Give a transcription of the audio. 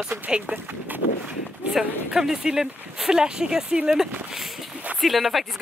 Som tänkte. Så, kom nu sillen. Flashiga sillen. Sillen har faktiskt.